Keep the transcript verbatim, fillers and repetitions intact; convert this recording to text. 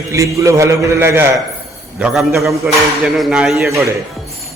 ক্লিপগুলো ভালো করে লাগা, ধকাম ধকাম করে যেন না ইয়ে করে।